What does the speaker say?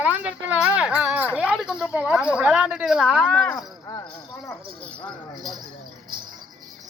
வனாந்தரத்துல விளையாடி கொண்டிருப்போம். வா போகலாம். விளையாண்டுட்டுங்களா?